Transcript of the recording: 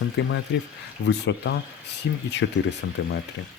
см, висота 7,4 см.